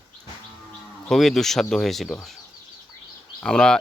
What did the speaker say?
খুবই দুঃসাধ্য হয়েছিল। আমরা।